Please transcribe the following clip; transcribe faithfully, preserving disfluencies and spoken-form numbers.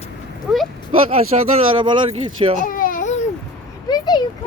Bak aşağıdan arabalar geçiyor. Evet. Biz de yukarı.